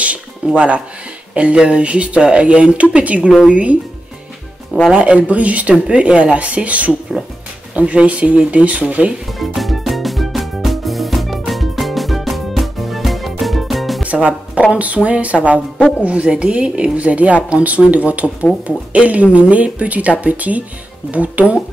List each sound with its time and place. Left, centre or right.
0.5 s speech: right
4.9 s speech: right
9.6 s music: centre
14.0 s music: right
14.7 s speech: right
16.9 s speech: right